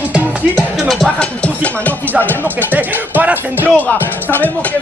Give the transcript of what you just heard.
Tusi, que nos baja tu tusi, mano, si sabemos que te paras en droga. Sabemos que